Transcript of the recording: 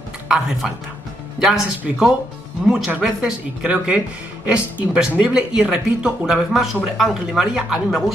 Hace falta. Ya se explicó muchas veces y creo que es imprescindible. Y repito una vez más sobre Ángel Di María, a mí me gusta.